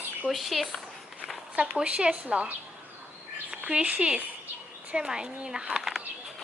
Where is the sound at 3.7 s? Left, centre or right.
Right.